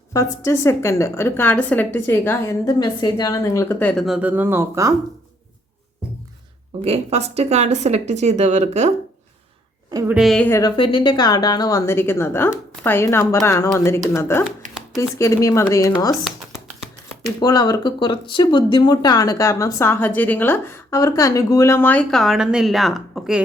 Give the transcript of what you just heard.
First, second ഒരു card select ചെയ്യുക. എന്ത് മെസ്സേജാണ് നിങ്ങൾക്ക് തരുന്നതെന്ന് നോക്കാം. Okay, first card select ചെയ്തവർക്ക് ഇവിടെ ഹെറോഫെൻറ്റിന്റെ കാർഡാണ് വന്നിരിക്കുന്നത്. 5 നമ്പറാണ് വന്നിരിക്കുന്നത്. Please guide me, Mother Universe. ഇപ്പോൾ അവർക്ക് കുറച്ച് ബുദ്ധിമുട്ടാണ്, കാരണം സാഹചര്യങ്ങൾ അവർക്ക് അനുകൂലമായി കാണുന്നില്ല. ഓക്കെ.